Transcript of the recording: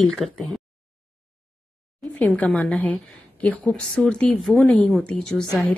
करते हैं। फ्लेम का मानना है कि खूबसूरती वो नहीं होती जो ज़ाहिर।